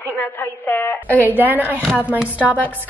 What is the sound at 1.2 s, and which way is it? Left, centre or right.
Speech, right.